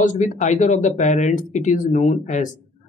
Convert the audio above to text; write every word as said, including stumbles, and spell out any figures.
With either of the parents, it is known as.